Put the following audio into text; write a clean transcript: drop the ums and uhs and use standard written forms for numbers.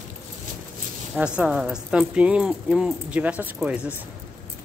Essas tampinhas em diversas coisas.